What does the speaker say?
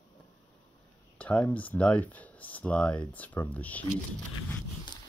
Time's knife slides from the sheath.